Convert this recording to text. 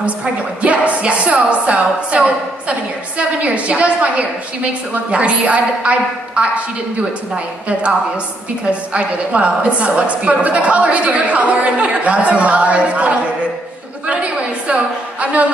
I was pregnant with you. Yes. Yes. So 7 years. 7 years. She does my hair. She makes it look pretty. She didn't do it tonight. That's obvious because I did it. Well, it still looks beautiful. But the color's We do your color and hair. That's a lie. I did it. But anyway, so I've known